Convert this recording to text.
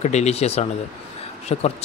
Delicious ആണിത്. പക്ഷെ കുറച്ച്.